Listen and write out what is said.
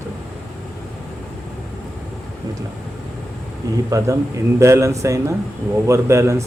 ఇట్లా ఈ పదం ఇన్బ్యాలెన్స్ అయినా ఓవర్ బ్యాలెన్స్.